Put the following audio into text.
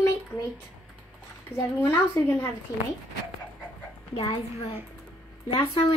Great. Because everyone else is going to have a teammate. Guys, but last time.